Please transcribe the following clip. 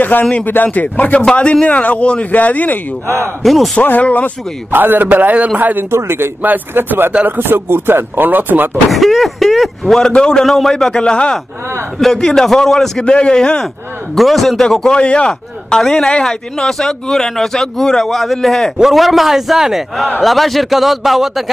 Yaqaaniin bidhaanteeda. Marka baadi ninaan aqooni raadinayo inuu soo helo lama sugayo. Adeer, balaayadan maxaa idin duldhigay? Maa iskaga timaadaana ka soo guurtaan oo noo timaado? War gowdhanow maybaka lahaa dhegi dhafoor wal iska dheegay ha goos inte kokooyaya adiina ay hayti noo soo guura, noo soo guura waa adin lehee. Warwar ma haysaane, laba shirkadood baa waddanka.